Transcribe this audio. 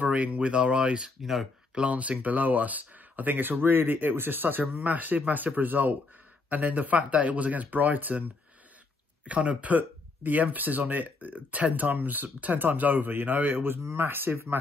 With our eyes, you know, glancing below us. I think it was just such a massive, massive result. And then the fact that it was against Brighton kind of put the emphasis on it 10 times over, you know. It was massive, massive.